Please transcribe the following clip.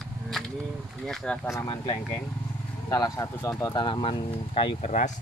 Nah, ini adalah tanaman klengkeng, salah satu contoh tanaman kayu keras.